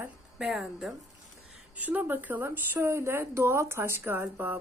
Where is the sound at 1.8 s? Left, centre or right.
Right.